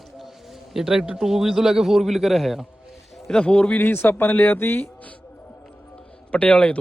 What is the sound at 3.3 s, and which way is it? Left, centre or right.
Speech, left.